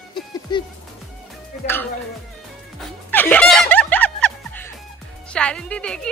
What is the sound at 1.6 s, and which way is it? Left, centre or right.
Speech, left.